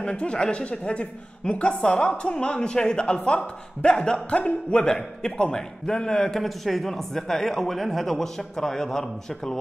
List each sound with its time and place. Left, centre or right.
0.0 s a woman's voice: left
4.4 s speech: left
4.8 s a woman's voice: centre
6.2 s speech: centre